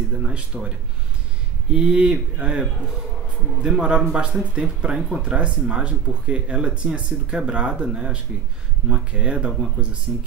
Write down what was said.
Na história. E demoraram bastante tempo para encontrar essa imagem, porque ela tinha sido quebrada, né? Acho que uma queda, alguma coisa assim.